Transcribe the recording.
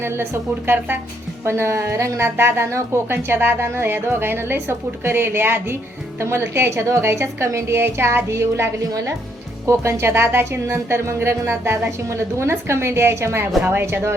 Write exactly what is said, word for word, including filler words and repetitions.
चॅनलला सपोर्ट करता. पण अं, रंगनाथ दादानं, कोकणच्या दादानं, या दोघांना लय सपोर्ट करेल आधी. तर मला त्याच्या दोघांच्याच कमेंट यायच्या आधी येऊ लागली मला कोकणच्या दादाची, नंतर मग रंगनाथ दादाची. मला दोनच कमेंट यायच्या माझ्या भावाच्या दोघ.